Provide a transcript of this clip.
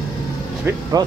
Je vais pas.